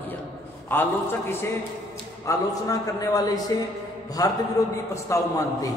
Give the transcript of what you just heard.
किया। आलोचक इसे, आलोचना करने वाले इसे भारत विरोधी प्रस्ताव मानते हैं।